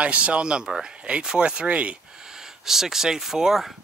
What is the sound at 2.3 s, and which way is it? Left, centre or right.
Speech, centre.